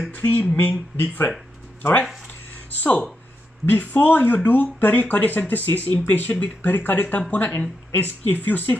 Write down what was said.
Three main difference. Alright. So before you do pericardiocentesis in patient with pericardial tamponade and effusive